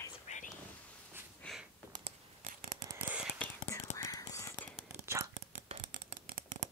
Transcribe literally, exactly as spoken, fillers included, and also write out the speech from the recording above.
Guys ready? Second to last chop.